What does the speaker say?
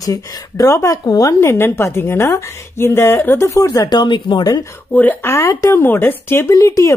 drawback 1 என்னன்னு பாத்தீங்கன்னா, இந்த ருதர்ஃபோர்ட்ஸ் அட்டாமிக் மாடல் ஒரு ஆட்டமோட ஸ்டெபிலிட்டியை